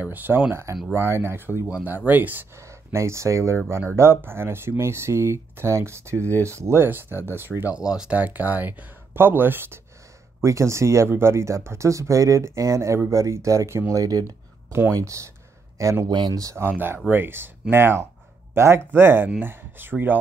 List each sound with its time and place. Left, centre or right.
0.0 s speech: right
2.5 s speech: right
7.7 s speech: centre; by 9.8 s right
10.4 s speech: right
14.7 s speech: right
16.1 s speech: right
16.3 s speech: right
16.6 s speech: right